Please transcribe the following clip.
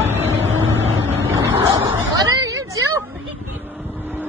What are you doing?